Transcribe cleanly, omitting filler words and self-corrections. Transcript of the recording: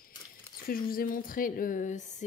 Ce que je vous ai montré, c'est